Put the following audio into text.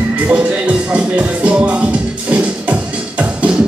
Его Денис, последнее слово.